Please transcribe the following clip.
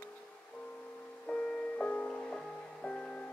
(no speech)